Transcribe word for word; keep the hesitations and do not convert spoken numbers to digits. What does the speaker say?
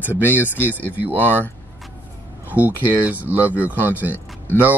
To Benya Skits, if you are, who cares? Love your content. No.